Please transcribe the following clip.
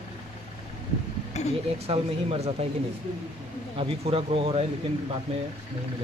ये एक साल में ही मर जाता है कि नहीं? अभी पूरा ग्रो हो रहा है, लेकिन बाद में नहीं मिलेगा।